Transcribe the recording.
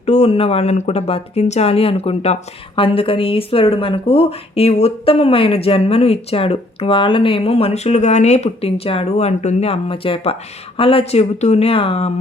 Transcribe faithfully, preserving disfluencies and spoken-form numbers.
ఉన్న వాళ్ళని కూడా బతికించాలి అనుకుంటాం. అందుకని ఈశ్వరుడు మనకు ఈ ఉత్తమమైన జన్మను ఇచ్చాడు. వాళ్ళనేమో మనుషులుగానే పుట్టించాడు అంటుంది అమ్మ చేప. అలా చెబుతూనే ఆ అమ్మ.